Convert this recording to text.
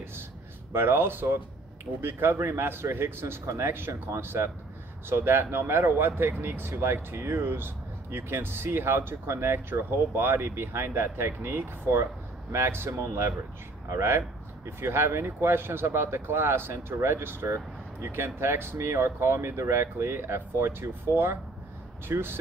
But also, we'll be covering Master Rickson's connection concept so that no matter what techniques you like to use, you can see how to connect your whole body behind that technique for maximum leverage, all right? If you have any questions about the class and to register, you can text me or call me directly at 424-2.